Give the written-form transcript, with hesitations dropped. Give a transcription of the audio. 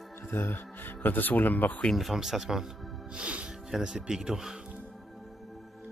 Lite skönt när solen bara skiner fram så att man känner sig pigg då.